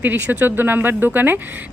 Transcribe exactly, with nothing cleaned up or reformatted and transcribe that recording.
তিরিশশো চোদ্দো নাম্বার দোকানে।